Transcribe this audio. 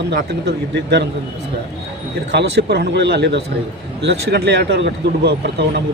ಒಂದು ಆತಂಕದ ಇದ್ದಾರೆ ಅಂತಂದ್ರೆ ಸರ್, ಇದು ಸ್ಕಾಲರ್ಶಿಪ್ ಹಣಗಳೆಲ್ಲ ಅಲ್ಲಿದಾವೆ ಸರ್. ಈಗ ಲಕ್ಷ ಗಟ್ಟಲೆ 2 ಗಟ್ಟಲೆ ದುಡ್ಡು ಬರ್ತಾವೆ ನಮ್ಗೆ.